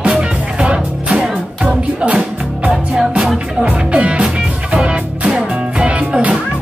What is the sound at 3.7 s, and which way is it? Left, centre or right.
Music, right.